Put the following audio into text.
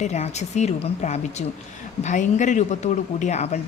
രാക്ഷസീ രൂപം പ്രാപിച്ചു. ഭയങ്കര രൂപത്തോടു കൂടിയ അവൾ.